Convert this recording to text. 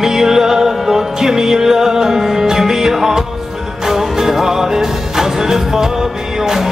Me your love, Lord, give me your love. Give me your arms for the broken hearted, ones that are far beyond.